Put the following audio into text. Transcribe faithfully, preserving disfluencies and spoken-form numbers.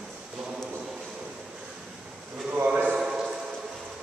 Виховалець.